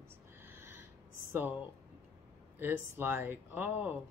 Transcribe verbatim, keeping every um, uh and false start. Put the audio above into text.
So it's like, oh.